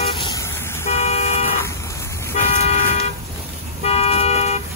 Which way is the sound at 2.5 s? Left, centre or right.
Left.